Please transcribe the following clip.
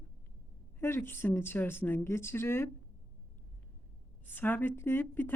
Her ikisinin içerisinden geçirip sabitleyip bir